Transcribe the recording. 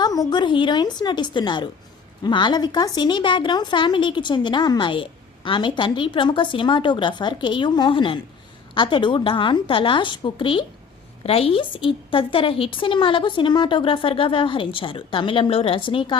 ముగ్గురు హీరోయిన్స్ నటిస్తున్నారు. Malavika cine background ఫ్యామిలీకి చెందిన అమ్మాయే. ఆమె తండ్రి ప్రముఖ సినిమాటోగ్రాఫర్ KU Mohanan. అతడు డాన్, తలాష్, పుక్రీ, రయీస్ తదితర హిట్ సినిమాలకు సినిమాటోగ్రాఫర్గా వ్యవహరించారు. తమిళంలో రజనీకాంత్.